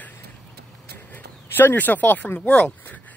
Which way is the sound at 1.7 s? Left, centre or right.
Left.